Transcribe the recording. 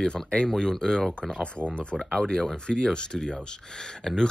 Van 1 miljoen euro kunnen afronden voor de audio- en videostudio's. En nu